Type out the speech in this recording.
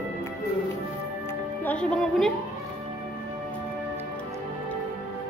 Makasih Bang Abunnya.